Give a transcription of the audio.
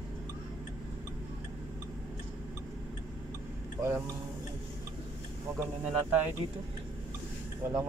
Walang magano na lang tayo dito. Walang.